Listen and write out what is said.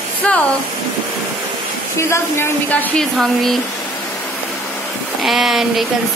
So she's just meowing because she's hungry, and you can.